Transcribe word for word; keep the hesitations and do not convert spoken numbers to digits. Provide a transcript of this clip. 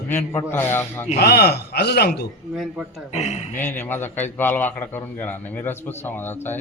Main पट्टा आहे असं सांगतो. हा, असं सांगतो. मेन पट्टा आहे. मेन आहे माझा, काहीच बाल वाकडा करून घेणार नाही. मी राजपूत समाजाचा आहे.